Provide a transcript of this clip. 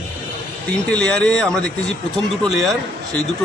তিনটে লেয়ারে আমরা দেখতেছি, প্রথম দুটো লেয়ার, সেই দুটো।